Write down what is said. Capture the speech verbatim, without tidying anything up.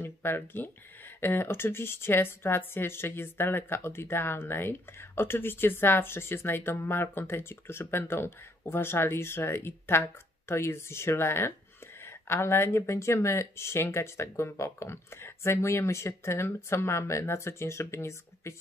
W Belgii. Oczywiście sytuacja jeszcze jest daleka od idealnej. Oczywiście zawsze się znajdą malkontenci, którzy będą uważali, że i tak to jest źle, ale nie będziemy sięgać tak głęboko. Zajmujemy się tym, co mamy na co dzień, żeby nie zgubić.